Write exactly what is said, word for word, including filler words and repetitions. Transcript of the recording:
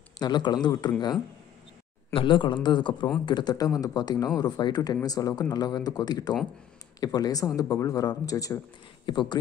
நல்லா கலந்து விட்டுருங்க. நல்லா கலந்ததுக்கப்புறம் கிட்டத்தட்ட வந்து பார்த்திங்கன்னா ஒரு five to ten minutes அளவுக்கு நல்லா வந்து கொதிக்கிட்டோம். இப்போ லேசாக வந்து பபுள் வர ஆரம்பிச்சிச்சு. இப்போ க்ரீம்.